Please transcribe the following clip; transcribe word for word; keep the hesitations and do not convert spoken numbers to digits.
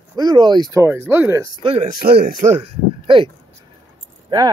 Look at all these toys. Look at this. Look at this. Look at this. Look at this. Hey. That.